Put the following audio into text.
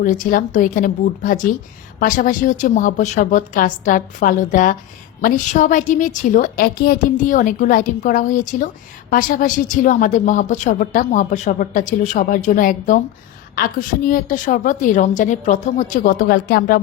করেছিলাম। তো এখানে বুট ভাজি, পাশাপাশি হচ্ছে মহাব্বত শরবত, কাস্টার্ড, ফালুদা, মানে সব আইটেমই ছিল। একই আইটেম দিয়ে অনেকগুলো আইটেম করা হয়েছিল। পাশাপাশি ছিল আমাদের মহাব্বত শরবতটা। মহাব্বত শরবতটা ছিল সবার জন্য একদম আকর্ষণীয় একটা শরবত। এই রমজানের প্রথম হচ্ছে গতকালকে আমরা।